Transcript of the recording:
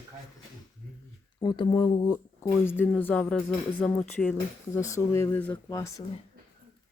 О, там когось динозавра замочили, засолили, заквасили.